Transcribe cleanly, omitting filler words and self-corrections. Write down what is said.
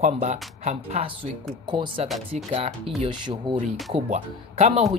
Kwamba hampaswi kukosa katika hiyo shughuli kubwa. Kama.